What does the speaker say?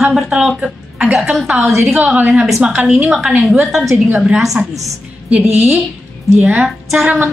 Hampir terlalu agak kental. Jadi kalau kalian habis makan ini, makan yang dua, ntar jadi nggak berasa, guys. Jadi dia cara.